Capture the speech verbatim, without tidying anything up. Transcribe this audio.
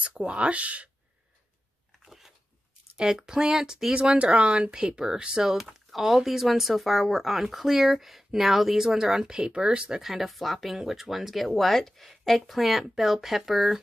Squash, eggplant. These ones are on paper. So all these ones so far were on clear. Now these ones are on paper, so they're kind of flopping which ones get what. Eggplant, bell pepper.